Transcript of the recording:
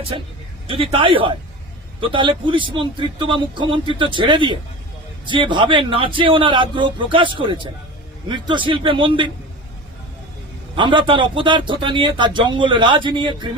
যদি তাই হয় তো তাহলে পুলিশ মন্ত্রিত্ব বা মুখ্যমন্ত্রিত্ব ছেড়ে দিয়ে যেভাবে নাচে ওনার আগ্রহ প্রকাশ করেছেন, নৃত্যশিল্পে মন দিন। আমরা তার অপদার্থতা নিয়ে, তার জঙ্গল রাজ নিয়ে।